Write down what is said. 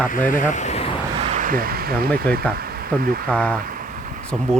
ตัดเลยนะครับ เนี่ยยังไม่เคยตัดต้นยูคา สมบูรณ์